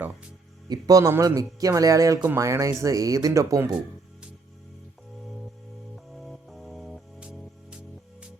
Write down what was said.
ഇപ്പോൾ നമ്മൾ മിക്ക മലയാളികൾക്കും മയണൈസ് ഏതിന്റെ ഒപ്പവും പോകും.